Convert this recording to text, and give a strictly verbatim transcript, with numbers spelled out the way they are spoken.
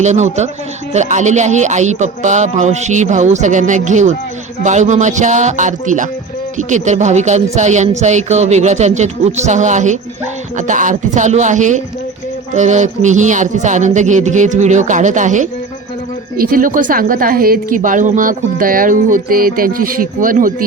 नव्हतं. तर आलेले आहे आई, पप्पा, मावशी, भाऊ सगळ्यांना घेऊन बाळूमामाच्या आरतीला. ठीक आहे, तर भाविकांचा यांचा एक वेगळा त्यांच्यात उत्साह आहे. आता आरती चालू आहे, तर मीही आरतीचा आनंद घेत घेत व्हिडिओ काढत आहे. इथे लोक सांगत आहेत की बाळूमामा खूप दयाळू होते, त्यांची शिकवण होती.